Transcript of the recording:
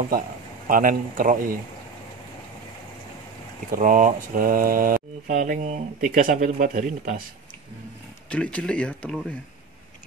Tak panen keroki. Dikerok seret, paling 3 sampai 4 hari netas. Cilik-cilik ya telurnya.